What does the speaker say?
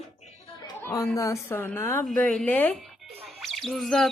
Ondan sonra böyle buzluğa.